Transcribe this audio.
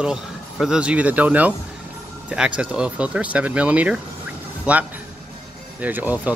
For those of you that don't know, to access the oil filter, 7mm flap. There's your oil filter.